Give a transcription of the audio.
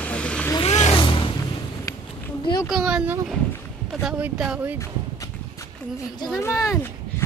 Naman. Huwag niyo kang ano, patawid-tawid. Diyan naman.